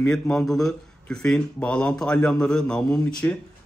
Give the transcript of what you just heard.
Emniyet mandalı, tüfeğin bağlantı alyanları, namlunun içi.